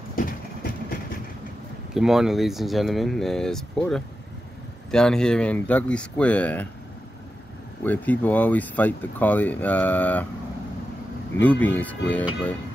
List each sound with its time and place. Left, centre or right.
0.1 s vehicle: left
2.0 s speech: centre
7.8 s speech: centre
11.3 s speech: centre